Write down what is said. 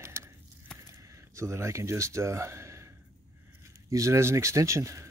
So that I can just use it as an extension.